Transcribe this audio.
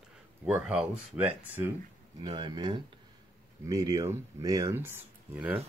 Warehouse wetsuit, you know what I mean? Medium, men's, you know.